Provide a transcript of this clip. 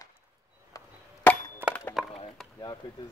Дякую.